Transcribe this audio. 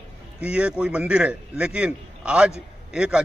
कि ये कोई मंदिर है, लेकिन आज एक।